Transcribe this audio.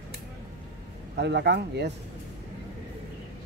Tali belakang, yes.